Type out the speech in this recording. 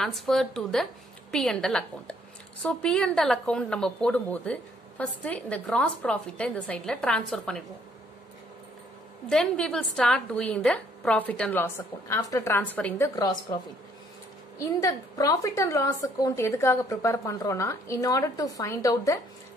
Transfer to the P&L account. So P&L account நம்ம போடும்போது first இந்த கிராஸ் ப்ராஃபிட்டை இந்த சைட்ல ட்ரான்ஸ்ஃபர் பண்ணிடுவோம். Then we will start doing the profit and loss account after transferring the gross profit. இந்த profit and loss account எதுக்காக prepare பண்றோம்னா, in order to find out the